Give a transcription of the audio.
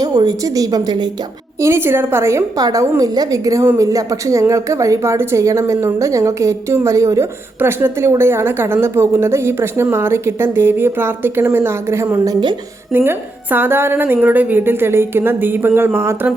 ഒഴിച്ച് ദീപം തെളിയിക്കാം. ഇനി ചിലർ പറയും പടവുമില്ല വിഗ്രഹവുമില്ല, പക്ഷെ ഞങ്ങൾക്ക് വഴിപാട് ചെയ്യണമെന്നുണ്ട്, ഞങ്ങൾക്ക് ഏറ്റവും വലിയൊരു പ്രശ്നത്തിലൂടെയാണ് കടന്നു പോകുന്നത്, ഈ പ്രശ്നം മാറിക്കിട്ടാൻ ദേവിയെ പ്രാർത്ഥിക്കണമെന്ന് ആഗ്രഹമുണ്ടെങ്കിൽ നിങ്ങൾ സാധാരണ നിങ്ങളുടെ വീട്ടിൽ തെളിയിക്കുന്ന ദീപങ്ങൾ മാത്രം.